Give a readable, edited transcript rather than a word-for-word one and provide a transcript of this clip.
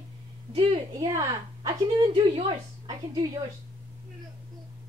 Dude, yeah. I can even do yours. I can do yours.